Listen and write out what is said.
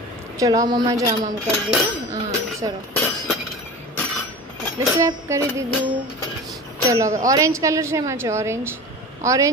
ચલો, આમાં જો આમ આમ કરી દીધું. હા, સરસ. એટલે સ્વેપ કરી દીધું. ચલો, હવે ઓરેન્જ કલર શેમાં છે? ઓરેન્જ. ઓરેન્જ.